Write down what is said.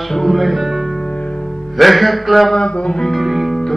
Azules, deja clavado mi grito.